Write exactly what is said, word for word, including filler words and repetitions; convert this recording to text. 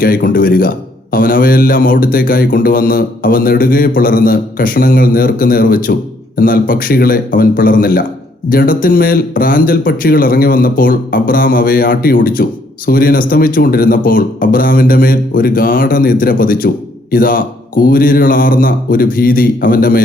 കൊണ്ടുവരിക. അവൻ അവയെല്ലാം അവിടുത്തേക്കായി കൊണ്ടുവന്ന് അവ നെടുകെ പിളർന്ന് കഷണങ്ങൾ നേർക്കുനേർ വെച്ചു. എന്നാൽ പക്ഷികളെ അവൻ പിളർന്നില്ല. ജഡത്തിന്മേൽ റാഞ്ചൽ പക്ഷികൾ ഇറങ്ങി വന്നപ്പോൾ അബ്രാം അവയെ ആട്ടിയോടിച്ചു. സൂര്യൻ അസ്തമിച്ചുകൊണ്ടിരുന്നപ്പോൾ അബ്രാമിന്റെ മേൽ ഒരു ഗാഢനിദ്ര പതിച്ചു. ഇതാ, കൂരിരുളാർന്ന ഒരു ഭീതി അവന്റെ മേൽ.